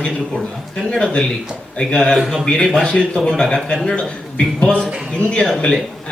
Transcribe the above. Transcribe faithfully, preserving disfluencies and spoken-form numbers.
ಆಗಿದ್ರು ಕೂಡ ಕನ್ನಡದಲ್ಲಿ ಈಗ ನಾವು ಬೇರೆ ಭಾಷೆಯಲ್ಲಿ ತಗೊಂಡಾಗ ಕನ್ನಡ ಬಿಗ್ ಬಾಸ್ ಹಿಂದಿ ಆದ್ಮೇಲೆ.